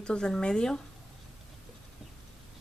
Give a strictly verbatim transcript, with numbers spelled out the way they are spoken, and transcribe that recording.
Del medio.